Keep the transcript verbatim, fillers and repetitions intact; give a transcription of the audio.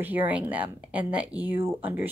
Hearing them and that you understand.